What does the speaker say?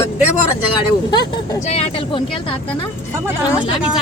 सगळ्या पोरांच्या गाड्या उभ्या. जय आट्याला फोन केलता आता ना, म्हणलं आम्ही.